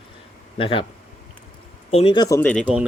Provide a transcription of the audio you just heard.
นะครับ องค์นี้ก็สมเด็จอีกองค์